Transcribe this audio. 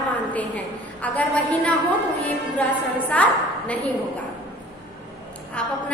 मानते हैं। अगर वही ना हो तो ये पूरा संसार नहीं होगा। आप अपना।